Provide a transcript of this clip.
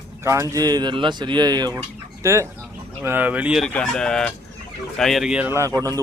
காஞ்சி இதெல்லாம் சரியாக விட்டு வெளியே இருக்க அந்த டயர் கியரெல்லாம் கொண்டு வந்து.